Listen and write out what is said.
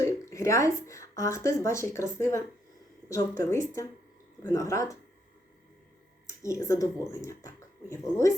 Грязь, а хтось бачить красиве жовте листя, виноград і задоволення. Так, моє волосся.